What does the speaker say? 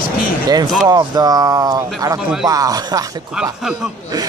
Then four of the Arakuba. Arakuba.